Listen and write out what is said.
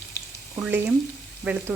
ഉള്ളിയും വെളുത്തുള്ളി.